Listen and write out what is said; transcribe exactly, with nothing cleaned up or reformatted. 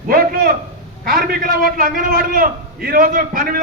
ఓట్లు, కార్మికుల ఓట్లు, అంగన్వాడులు ఈ రోజు పని.